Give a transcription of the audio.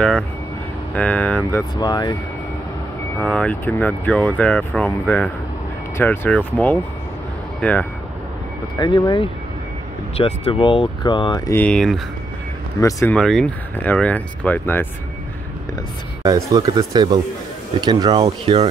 There, and that's why you cannot go there from the territory of mall. Yeah, but anyway, just to walk in Mersin Marine area is quite nice. Yes, guys, look at this table. You can draw here.